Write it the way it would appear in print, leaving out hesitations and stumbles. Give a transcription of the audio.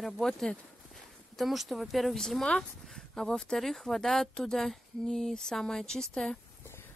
Работает. Потому что, во-первых, зима, а во-вторых, вода оттуда не самая чистая.